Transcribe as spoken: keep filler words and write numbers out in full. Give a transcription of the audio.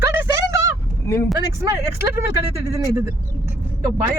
ಕಡೆ ಸ್ಟೇರಿಂಗು. ನೀನು ನಾನು ಎಕ್ಸ್ ಎಕ್ಸ್ಲೇಟರ್ ಮೇಲೆ ಕಡೆ ತಿಟ್ಟಿದ್ದೀನಿ. ಇದು ಬಾಯಿ.